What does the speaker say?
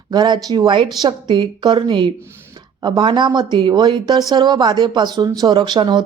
घराची वाईट शक्ती, करणी, भानामती व इतर सर्व बाधेपासून संरक्षण होते.